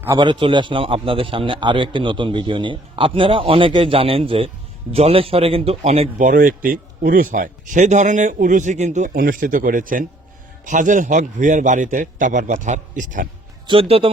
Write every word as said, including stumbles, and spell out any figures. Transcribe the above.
আবারও চলে আসলাম আপনাদের সামনে আরও একটি নতুন ভিডিও নিয়ে। আপনারা অনেকেই জানেন যে জলেশ্বরে কিন্তু অনেক বড় একটি উরুস হয়। সেই ধরনের উরুসই কিন্তু অনুষ্ঠিত করেছেন ফাজেল হক ভূঁইয়ার বাড়িতে টাপার পাথার স্থান। চোদ্দতম।